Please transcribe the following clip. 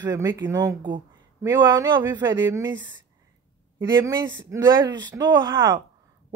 Make e no go. Meanwhile, Ooni of Ife dey miss, e dey miss. There is no how.